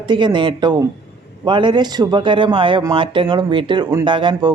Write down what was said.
നേട്ടവും വളരെ ശുഭകരമായ മാറ്റങ്ങളും വീട്ടിൽ ഉണ്ടാകാൻ പോകും.